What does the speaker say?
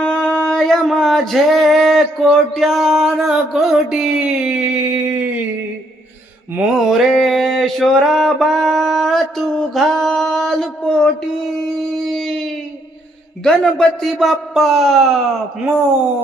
माझे कोट्यान कोटी, मोरेश्वरा बाळ तू घाल पोटी, गणपती बाप्पा.